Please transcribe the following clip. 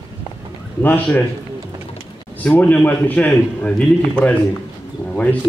Наши. Сегодня мы отмечаем великий праздник, воистину.